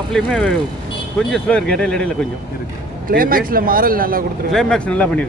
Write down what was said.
ஹாஃப்லேயுமே கொஞ்சம் ஸ்லோ இருக்குது, இடையில இடையில கொஞ்சம் இருக்குது. கிளைமேக்ஸில் மாரல் நல்லா கொடுத்துருக்காங்க. கிளைமேக்ஸ் நல்லா பண்ணியிருக்கு.